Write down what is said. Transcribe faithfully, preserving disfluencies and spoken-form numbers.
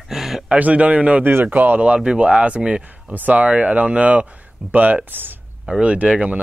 I actually don't even know what these are called. A lot of people ask me. I'm sorry, I don't know, but I really dig them. And